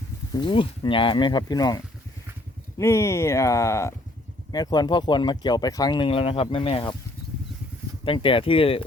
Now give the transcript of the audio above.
อู้หญ้าไหมครับพี่น้อง นี่ แม่ควรพ่อควรมาเกี่ยวไปครั้งหนึ่งแล้วนะครับ แม่ๆครับ ตั้งแต่ที่